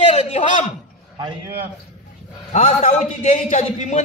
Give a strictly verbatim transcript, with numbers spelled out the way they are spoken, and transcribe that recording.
De ham. Asta, uite de aici, de pe mână.